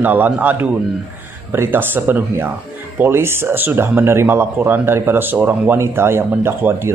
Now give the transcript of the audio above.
Nalan Adun. Berita sepenuhnya. Polis sudah menerima laporan daripada seorang wanita yang mendakwa.